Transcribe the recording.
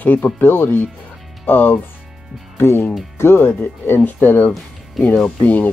capability of being good instead of, you know, being a